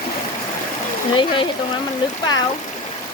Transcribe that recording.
เฮ้ยเฮ้ยตรงนั้นมันลึกเปล่า?